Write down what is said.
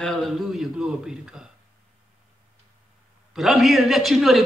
Hallelujah, glory be to God. But I'm here to let you know that